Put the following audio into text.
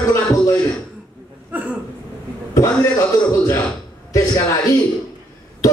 गुलाब फुल्दैन, भङ्ग्रे धतुरो फुल्छ। त्यसका लागि।